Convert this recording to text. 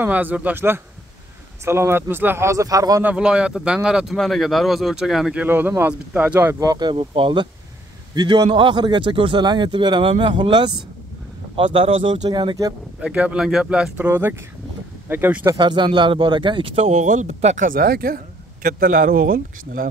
Aziz yurtdoshlar, salomatmisizlar? Hozir Farg'ona viloyati Dang'ara tumaniga darvoza o'lchagani kelgandim. Hozir bitta ajoyib voqea bo'lib qoldi. Videoni oxirigacha ko'rsalar aytib beraman men. Xullas, hozir darvoza o'lchagani kelib, aka bilan gaplashib turgandik. Aka 3 ta farzandlari bor ekan, ikkita o'g'il, bitta qiz, aka. Kattalari o'g'il, kichkinalari.